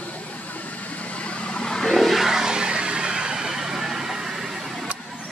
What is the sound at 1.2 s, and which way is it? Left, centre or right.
Vehicle, left.